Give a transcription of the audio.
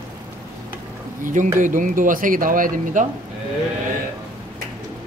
이 정도의 농도와 색이 나와야 됩니다. 네.